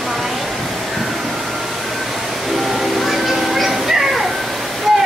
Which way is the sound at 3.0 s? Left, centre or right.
Centre.